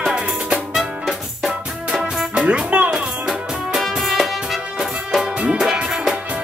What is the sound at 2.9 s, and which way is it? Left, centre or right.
Music, centre.